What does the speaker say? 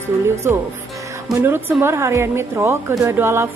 Yusof. Menurut sumber Harian Metro, kedua-dua.